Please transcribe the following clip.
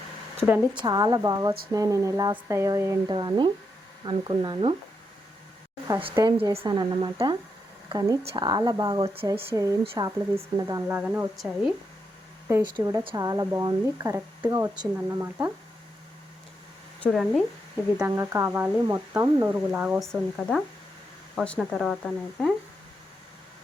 చూడండి, చాలా బాగా వచ్చినాయి. నేను ఎలా వస్తాయో ఏంటో అని అనుకున్నాను. ఫస్ట్ టైం చేశాను అన్నమాట, కానీ చాలా బాగా వచ్చాయి. సేమ్ షాప్లో తీసుకున్న దానిలాగానే వచ్చాయి. టేస్ట్ కూడా చాలా బాగుంది, కరెక్ట్గా వచ్చిందన్నమాట. చూడండి, ఈ విధంగా కావాలి. మొత్తం నురుగులాగా వస్తుంది కదా. వచ్చిన తర్వాతనైతే.